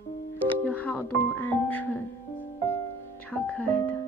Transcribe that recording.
有好多鹌鹑，超可爱的。